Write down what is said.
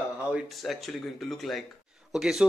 How it's actually going to look like. Okay, so